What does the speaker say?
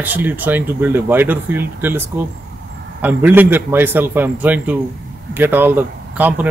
Actually trying to build a wider field telescope. I'm building that myself. I'm trying to get all the components.